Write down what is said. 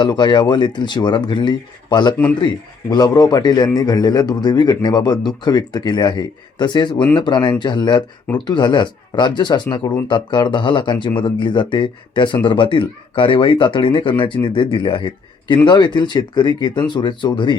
तालुका यावल येथील शिवारात घडली. पालकमंत्री गुलाबराव पाटील यांनी घडलेल्या दुर्दैवी घटनेबाबत दुःख व्यक्त केले आहे. तसेच वन्य प्राण्यांच्या हल्ल्यात मृत्यू झाल्यास राज्य शासनाकडून तात्काळ 10 लाखांची मदत दिली जाते, त्या संदर्भातील कार्यवाही तातडीने करण्याचे निर्देश दिले आहेत. किनगाव येथील शेतकरी केतन सुरेश चौधरी.